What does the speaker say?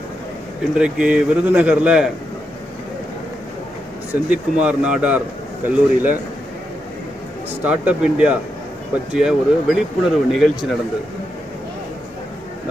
இன்றைக்கு விருதுநகரில் செந்திக்குமார் நாடார் கல்லூரியில் ஸ்டார்ட் அப் இந்தியா பற்றிய ஒரு விழிப்புணர்வு நிகழ்ச்சி நடந்தது.